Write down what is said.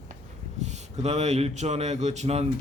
그 다음에 일전에 그 지난